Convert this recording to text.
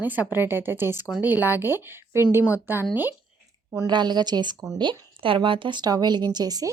Separate అయితే చేసుకోండి. ఇలాగే పిండి మొత్తాన్ని ఉండ్రాలుగా చేసుకోండి. తర్వాత స్టవ్ వెలిగించేసి.